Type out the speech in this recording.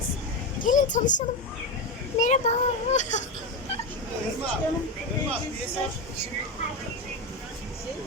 Gelin tanışalım. Merhaba.